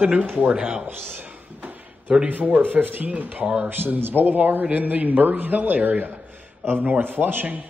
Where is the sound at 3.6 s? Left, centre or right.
Right.